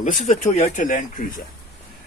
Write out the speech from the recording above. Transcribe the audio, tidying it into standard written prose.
This is a Toyota Land Cruiser.